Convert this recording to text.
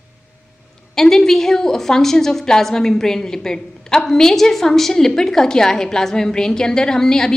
And then we have functions of plasma membrane lipid. अब major function lipid का क्या है प्लाज्मा membrane के अंदर, हमने अभी